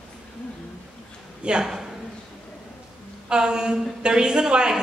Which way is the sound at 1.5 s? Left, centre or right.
Right.